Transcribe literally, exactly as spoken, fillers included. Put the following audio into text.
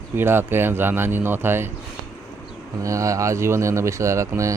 પીડા કે જાનહાની ન થાય અને આજીવન એને બિચારાને.